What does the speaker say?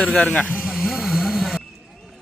இருக்காருங்க.